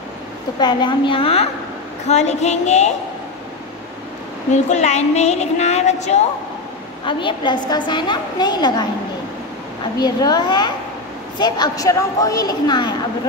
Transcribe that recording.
तो पहले हम यहाँ ख लिखेंगे, बिल्कुल लाइन में ही लिखना है बच्चों। अब ये प्लस का साइन हम नहीं लगाएंगे। अब ये र है, सिर्फ अक्षरों को ही लिखना है। अब र।